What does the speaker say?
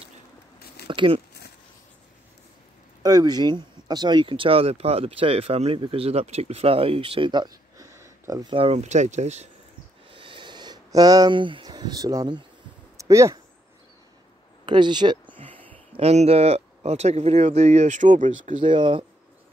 Fucking aubergine. That's how you can tell they're part of the potato family, because of that particular flower. You see that type of flower on potatoes. Solanum. But yeah, crazy shit. And I'll take a video of the strawberries, because they are